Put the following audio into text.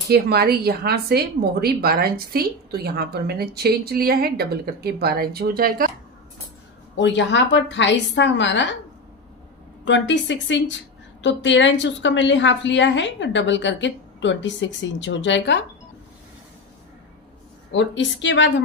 ये हमारी यहाँ से मोहरी 12 इंच थी, तो यहाँ पर मैंने 6 इंच लिया है, डबल करके 12 इंच हो जाएगा। और यहाँ पर थाइस था हमारा 26 इंच, तो 13 इंच उसका मैंने हाफ लिया है, डबल करके 26 इंच हो जाएगा। और इसके बाद।